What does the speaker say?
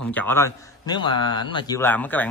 Phòng trọ thôi. Nếu mà ảnh mà chịu làm các bạn.